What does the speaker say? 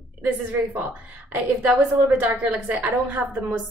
This is very fall. If that was a little bit darker, like I said, I don't have the most